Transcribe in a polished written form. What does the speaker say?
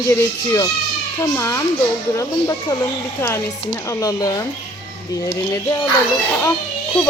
Gerekiyor. Tamam, dolduralım bakalım. Bir tanesini alalım. Diğerini de alalım. Aa, kova.